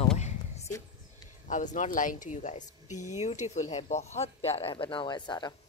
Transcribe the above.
See, I was not lying to you guys. Beautiful है, बहुत प्यारा है बना हुआ है सारा।